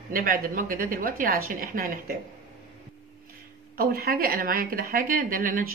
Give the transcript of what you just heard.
نبعد المج ده دلوقتي عشان إحنا هنحتاجه. أول حاجة أنا معايا كده حاجة، ده اللي أنا.